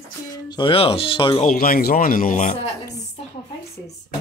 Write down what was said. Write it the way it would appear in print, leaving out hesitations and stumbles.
So yeah, so Auld Lang Syne and all that. Let's stuff our faces.